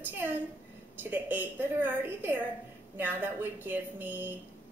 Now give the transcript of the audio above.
10 to the 8 that are already there. Now that would give me